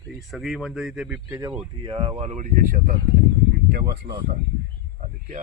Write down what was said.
ही सगळी मंडळी त्या बिबट्याच्या भोवती या वालवडीच्या शेतात बिबट्या बसला होता आणि त्या.